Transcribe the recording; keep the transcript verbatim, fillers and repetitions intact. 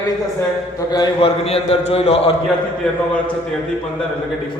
કેટલી થશે? તો કે અહીં વર્ગની અંદર જોઈ લો, અગિયાર થી તેર નો વર્ગ છે, તેર થી પંદર, એટલે કે.